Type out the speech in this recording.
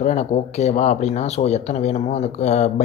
எனக்கு ஓகேவா அப்படின்னா, ஸோ எத்தனை வேணுமோ அந்த.